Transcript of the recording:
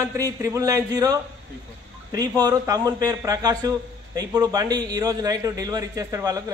3999034. తమ్ముని పేరు ప్రకాష్. ఇప్పుడు బండి ఈ రోజు నైట్ డెలివరీ ఇచ్చేస్తాడు వాళ్ళకు.